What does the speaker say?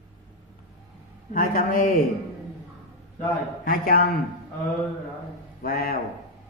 200 đi. Rồi. 200. Ừ rồi. Vào.